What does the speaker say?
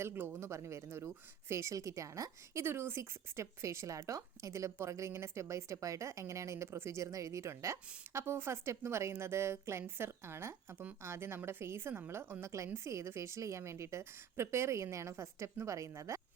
Glow എന്ന് പറഞ്ഞ് വരുന്ന ഒരു ഫേഷ്യൽ കിറ്റാണ്. ഇതൊരു 6 സ്റ്റെപ്പ് ഫേഷ്യലാട്ടോ. ഇതിൽ പുറകിൽ ഇങ്ങനെ സ്റ്റെപ്പ് ബൈ സ്റ്റെപ്പായിട്ട് എങ്ങനെയാണ് ഇതിന്റെ പ്രൊസീജിയർ എന്ന് എഴുതിയിട്ടുണ്ട്. അപ്പോൾ ഫസ്റ്റ് സ്റ്റെപ്പ് എന്ന് പറയുന്നത് ക്ലെൻസർ ആണ്. അപ്പം ആദ്യം നമ്മുടെ ഫേസ് നമ്മൾ ഒന്ന് ക്ലെൻസ് ചെയ്ത് ഫേഷ്യൽ ചെയ്യാൻ വേണ്ടിയിട്ട് പ്രിപ്പയർ ചെയ്യുന്നതാണ് ഫസ്റ്റ് സ്റ്റെപ്പ് എന്ന് പറയുന്നത്.